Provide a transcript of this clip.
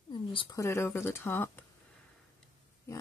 And just put it over the top. Yeah,